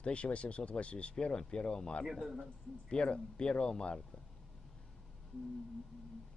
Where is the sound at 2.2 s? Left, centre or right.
Centre.